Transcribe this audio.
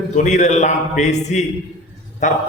தொனியிலெல்லாம் பேசி.